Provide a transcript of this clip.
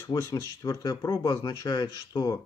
84-я проба означает, что